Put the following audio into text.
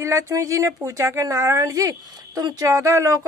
लक्ष्मी जी ने पूछा कि नारायण जी, तुम 14 लोकों